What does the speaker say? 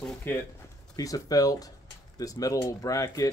Toolkit, piece of felt, this metal bracket.